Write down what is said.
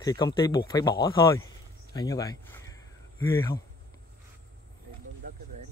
Thì công ty buộc phải bỏ thôi. Là như vậy. Ghê không?